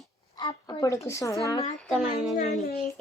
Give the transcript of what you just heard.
అప్పటికి సమాప్తమైనదని.